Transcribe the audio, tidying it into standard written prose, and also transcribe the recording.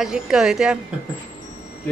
Zib kawg thiab.